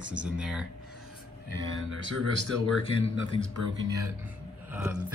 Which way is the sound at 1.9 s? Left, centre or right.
Left.